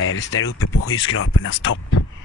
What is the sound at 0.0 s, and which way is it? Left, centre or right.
Speech, left.